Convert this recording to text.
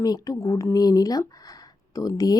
আমি একটু গুড় নিয়ে নিলাম। তো দিয়ে।